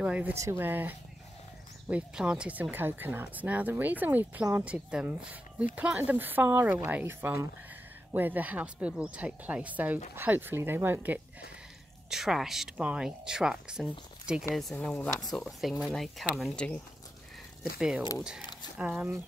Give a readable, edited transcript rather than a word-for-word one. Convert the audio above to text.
Over to where we've planted some coconuts. Now the reason we've planted them far away from where the Housebuild will take place, so hopefully they won't get trashed by trucks and diggers and all that sort of thing when they come and do the build.